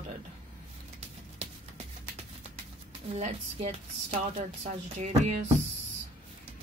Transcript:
Let's get started, Sagittarius.